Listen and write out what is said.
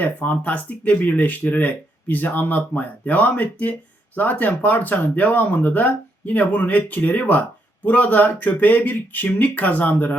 Fantastikle birleştirerek bize anlatmaya devam etti. Zaten parçanın devamında da yine bunun etkileri var. Burada köpeğe bir kimlik kazandırarak.